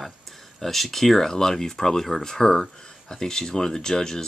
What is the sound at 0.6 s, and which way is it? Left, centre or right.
Speech, centre.